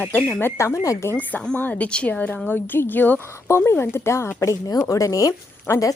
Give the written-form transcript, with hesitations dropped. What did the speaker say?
நம்ம தமன்னா கேங் செம அதிர்ச்சி ஆகுறாங்க. ஐயோ பொம்மை வந்துட்டா அப்படின்னு உடனே அந்த